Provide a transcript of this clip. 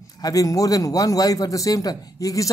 Having more than one wife at the same time.